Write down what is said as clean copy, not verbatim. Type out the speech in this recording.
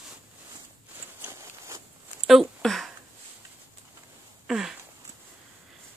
Oh.